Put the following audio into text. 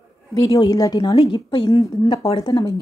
Video இல்லாட்டினாலும் இப்போ இந்த பாடத்தை நம்ம இங்கே.